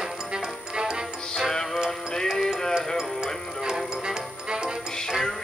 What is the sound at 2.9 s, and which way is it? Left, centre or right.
Music, right.